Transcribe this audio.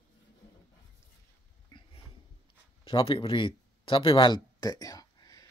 Saapi riittää, saapi vältte.